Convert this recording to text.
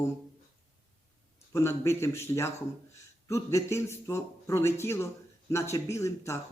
Понад битим шляхом. Тут дитинство пролетіло, наче білим птахом.